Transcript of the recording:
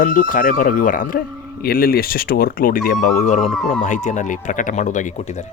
ಒಂದು ಕಾರ್ಯಭಾರ ವಿವರ, ಅಂದರೆ ಎಲ್ಲೆಲ್ಲಿ ಎಷ್ಟೆಷ್ಟು ವರ್ಕ್ ಲೋಡ್ ಇದೆ ಎಂಬ ವಿವರವನ್ನು ಕೂಡ ಮಾಹಿತಿಯನ್ನು ಅಲ್ಲಿ ಪ್ರಕಟ ಮಾಡುವುದಾಗಿ ಕೊಟ್ಟಿದ್ದಾರೆ.